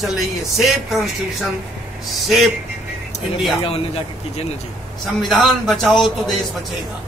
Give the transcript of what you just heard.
चल रही है, save constitution save India. भैया उन्हें जाके कीजिए ना जी। संविधान बचाओ तो देश बचेगा।